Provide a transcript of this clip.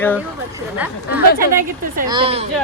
ತುಂಬಾ ಚೆನ್ನಾಗಿತ್ತು ಸರ್.